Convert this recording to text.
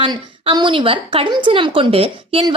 அம்முனிவர் கடும் சினம் கொண்டு என்